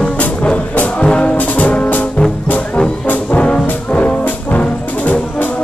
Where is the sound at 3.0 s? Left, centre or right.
Left.